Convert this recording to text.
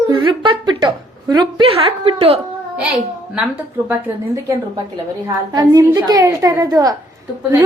ರುಬ್ಬಾಕ್ಬಿಟ್ಟು, ರುಬ್ಬಿ ಹಾಕ್ಬಿಟ್ಟು. ಏಯ್, ನಮ್ದಕ್ ರುಬ್ಬಾಕಿಲ್ಲ, ನಿಂದಕ್ಕೇನ್ ರುಬ್ಬಾಕಿಲ್ಲ, ಬರೀ ಹಾಲು. ನಾನ್ ನಿಮ್ದಕ್ಕೆ ಹೇಳ್ತಾ ಇರೋದು. ತುಪ್ಪದ.